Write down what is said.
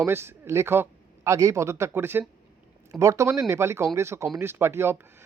রমেশ লেখক আগেই পদত্যাগ করেছেন। বর্তমানে নেপালি কংগ্রেস ও communist party of